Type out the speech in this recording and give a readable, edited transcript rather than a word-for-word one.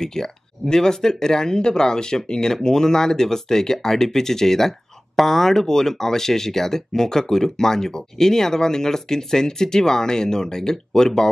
ദിവസത്തിൽ 2 പ്രാവശ്യം ഇങ്ങനെ 3-4 ദിവസത്തേക്ക് അടുപ്പിച്ച് ചെയ്താൽ പാട് പോലും അവശേഷിക്കാതെ മുഖക്കുരു മാഞ്ഞു പോകും. ഇനി അഥവാ നിങ്ങളുടെ സ്കിൻ സെൻസിറ്റീവ് ആണ് എന്നുണ്ടെങ്കിൽ ഒരു